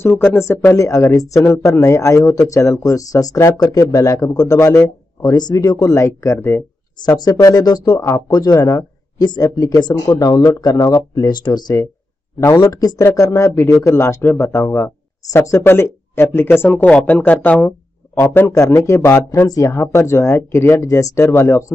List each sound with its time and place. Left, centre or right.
0.0 s a woman's voice: left
5.9 s speech: left
7.0 s speech: left
8.5 s speech: left
9.2 s speech: left
12.7 s speech: left
16.6 s a woman's voice: centre
18.9 s speech: left